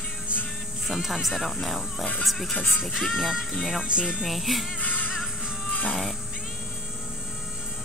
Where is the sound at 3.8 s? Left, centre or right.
Centre.